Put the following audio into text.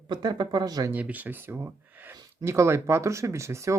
Потерпе пораження більше всього. Ніколай Патрушев більше всього.